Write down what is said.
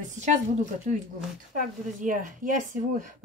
Сейчас буду готовить грунт. Так, друзья, я всего